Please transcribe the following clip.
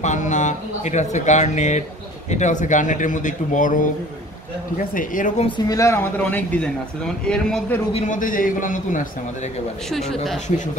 পান্না, এটা হচ্ছে গার্নেট, এটা হচ্ছে গার্নেটের মধ্যে একটু বড়, ঠিক আছে? এরকম সিমিলার আমাদের অনেক ডিজাইন আছে। যেমন এর মধ্যে রুবির মধ্যে যে এইগুলো নতুন আসছে আমাদের একেবারে সুই সুতা। সুই সুতা।